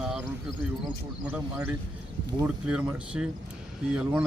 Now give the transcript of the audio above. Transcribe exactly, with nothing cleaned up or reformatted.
ಆರುನೂರಕ್ಕಿಂತ ಏಳ್ನೂರು ಕೋಟಿ ಮಟ್ಟ ಮಾಡಿ ಬೋರ್ಡ್ ಕ್ಲಿಯರ್ ಮಾಡಿಸಿ ಈ ಎಲ್ ಒನ್.